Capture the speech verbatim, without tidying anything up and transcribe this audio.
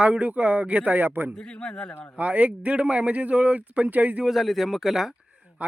हा व्हिडिओ घेत आहे आपण. दीड एक महिना झाला मला. हा एक दीड महिना म्हणजे जवळजवळ पंचेचाळीस दिवस झाले त्या मकला.